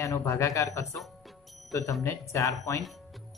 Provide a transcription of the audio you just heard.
એનો ભાગાકાર કરશો તો તમને 4.